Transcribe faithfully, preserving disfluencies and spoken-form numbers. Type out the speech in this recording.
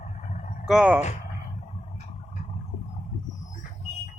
ก็